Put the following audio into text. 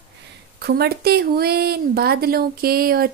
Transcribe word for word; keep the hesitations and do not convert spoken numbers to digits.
घुमड़ते हुए इन बादलों के और।